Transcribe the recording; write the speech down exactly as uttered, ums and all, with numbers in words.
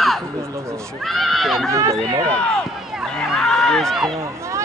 Everyone loves this shirt. Yeah, you made by your mom. Nah, my girl's girl.